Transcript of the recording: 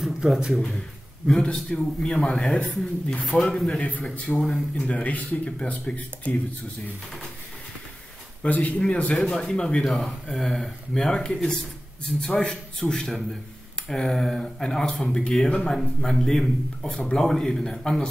Fluktuationen. Würdest du mir mal helfen, die folgende Reflexionen in der richtigen Perspektive zu sehen? Was ich in mir selber immer wieder merke, sind zwei Zustände. Eine Art von Begehren, mein Leben auf der blauen Ebene anders.